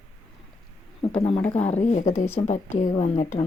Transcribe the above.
ഇപ്പം നമ്മുടെ കറി ഏകദേശം പറ്റി വന്നിട്ടുണ്ട്.